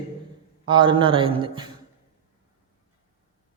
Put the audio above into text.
6:30 అయింది.